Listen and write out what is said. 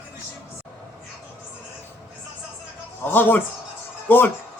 Aha gol. Gol.